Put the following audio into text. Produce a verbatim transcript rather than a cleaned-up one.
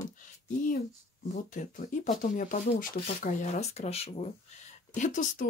И вот эту. И потом я подумала, что пока я раскрашиваю эту сторону,